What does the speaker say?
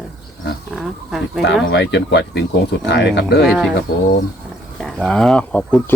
เอาฝาก ติดตาม ไว้เนาะ เอาไว้จนกว่าจะถึงโค้งสุดท้ายเลยครับเด้อ FC ครับผม จ้ะ ขอบคุณ